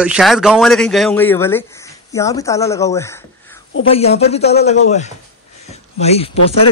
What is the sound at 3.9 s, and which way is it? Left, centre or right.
Speech, left.